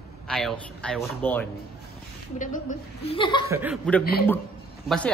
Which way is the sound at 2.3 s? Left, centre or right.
Left.